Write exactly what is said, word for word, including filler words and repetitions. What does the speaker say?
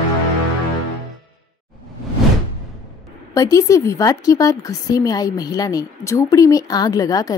पति से विवाद के बाद गुस्से में आई महिला ने झोपड़ी में आग लगाकर।